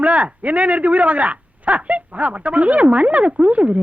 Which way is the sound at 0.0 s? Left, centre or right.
Right.